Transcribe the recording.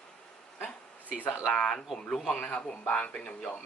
เอ๊ะศีรษะล้านผมร่วงนะครับผมบางเป็นหย่อมๆ